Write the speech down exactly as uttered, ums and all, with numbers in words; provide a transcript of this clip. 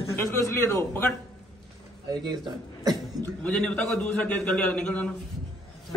इसको इसलिए दो पकड़। एक एक स्टार्ट। मुझे नहीं पता कोई दूसरा केस कर लिया तो निकल जाना।